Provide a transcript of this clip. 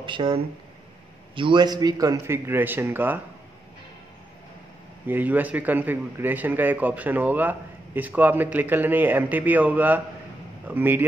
Option USB configuration का, ये USB configuration का एक ऑप्शन होगा, इसको आपने क्लिक कर लेना। ये MTP होगा, मीडिया।